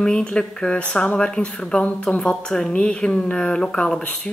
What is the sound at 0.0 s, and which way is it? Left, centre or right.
Speech, centre.